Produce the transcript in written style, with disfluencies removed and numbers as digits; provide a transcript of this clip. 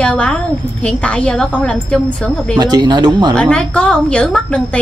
Giờ bà hiện tại giờ bà còn làm chung xưởng hộp điều. Mà chị nói đúng mà đúng không? Bà nói có ông giữ mất đường tiền.